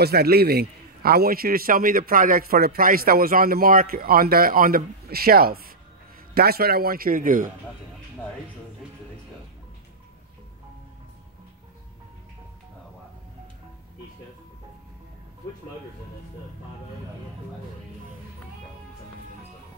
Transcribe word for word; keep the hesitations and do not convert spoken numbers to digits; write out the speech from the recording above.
Was not leaving. I want you to sell me the product for the price that was on the mark, on the on the shelf. That's what I want you to do. No, not them. No, he's a, he's a East Coast. Uh, East Coast. Okay. Which motor's in this? The five oh, four, or Siemens.